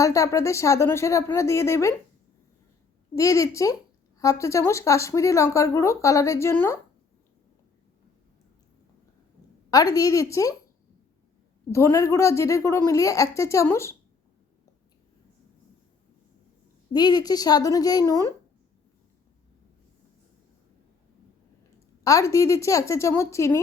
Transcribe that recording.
ঝালটা আপনাদের স্বাদ অনুসারে আপনারা দিয়ে দেবেন। দিয়ে দিচ্ছি হাফ চা চামচ কাশ্মীরি লঙ্কার গুঁড়ো কালারের জন্য। আর দিয়ে দিচ্ছি ধনের গুঁড়ো আর জিরের গুঁড়ো মিলিয়ে 1 চা চামচ। দিয়ে দিচ্ছি স্বাদ অনুযায়ী নুন। আর দিয়ে দিচ্ছি 1 চা চামচ চিনি।